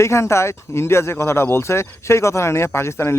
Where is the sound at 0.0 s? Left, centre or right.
Left.